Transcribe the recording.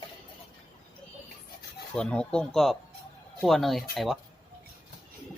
ส่วนหัวกุ้งก็ คั่วเนยไอ้วะ